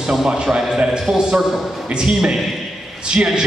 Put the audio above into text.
So much, right, is that it's full circle. It's He-Man. It's G.I.